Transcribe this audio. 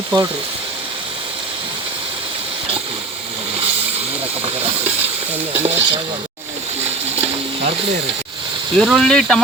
Powder. ಈರುಳ್ಳಿ.